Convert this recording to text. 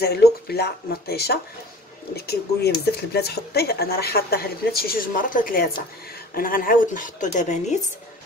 زعلوك بلا مطيشه اللي كيقولوا لي بزاف البنات حطيه، أنا راه حاطاه البنات شي جوج مرات ولا ثلاثة، أنا غنعاود نحطو دابا نيت.